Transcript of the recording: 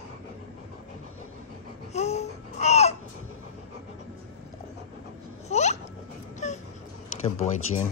Good boy, June.